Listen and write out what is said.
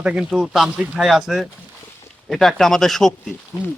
কিন্তু তান্ত্রিক ভাই আছে, এটা একটা আমাদের শক্তি।